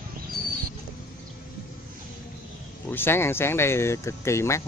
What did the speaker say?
Buổi sáng ăn sáng đây cực kỳ mát.